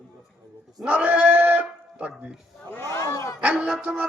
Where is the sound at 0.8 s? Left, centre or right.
Right.